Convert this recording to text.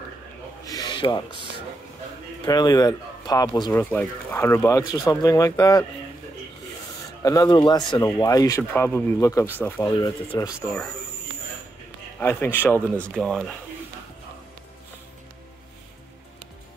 Shucks. Apparently that pop was worth like $100 or something like that. Another lesson of why you should probably look up stuff while you're at the thrift store. I think Sheldon is gone.